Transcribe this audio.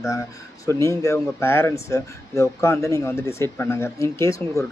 So நீங்கள் உங்கள் parents இதை உட்காந்து நீங்கள் வந்து டிசைட் பண்ணுங்கள். இன்கேஸ் உங்களுக்கு ஒரு